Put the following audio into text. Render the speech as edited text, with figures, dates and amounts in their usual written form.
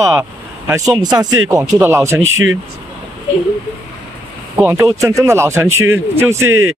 还算不上是广州的老城区。广州真正的老城区就是。